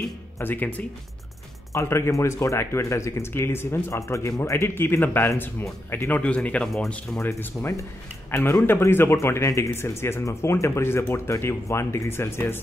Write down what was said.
As you can see, Ultra Game Mode is got activated, as you can clearly see, friends, Ultra Game Mode. I did keep in the balanced mode. I did not use any kind of monster mode at this moment. And my room temperature is about 29 degrees Celsius and my phone temperature is about 31 degrees Celsius.